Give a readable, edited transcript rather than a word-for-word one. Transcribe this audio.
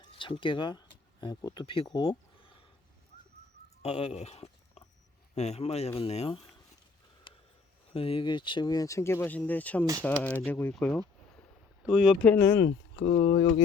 참깨가 꽃도 피고, 네, 한 마리 잡았네요. 이게 위에 참깨밭인데 참 잘 되고 있고요. 또 옆에는 그 여기.